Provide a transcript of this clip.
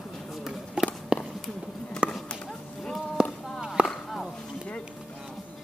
4-5. Out.